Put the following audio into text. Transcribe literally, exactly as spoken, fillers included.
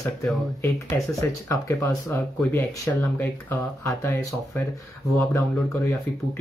सकते हो। एक S S H आपके पास आ, कोई भी एक्सेल नाम का एक आ, आता है सॉफ्टवेयर, वो आप डाउनलोड करो या फिर पुटी।